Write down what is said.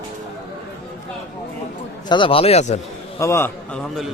চাচা ভালোই আছেন? বাবা আলহামদুলিল্লাহ।